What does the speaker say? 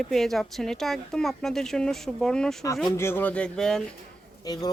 পেয়ে যাচ্ছেন। এটা একদম আপনাদের জন্য সুবর্ণ সুযোগ। এখন যেগুলো দেখবেন এগুলো।